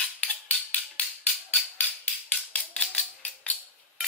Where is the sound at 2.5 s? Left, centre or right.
Left.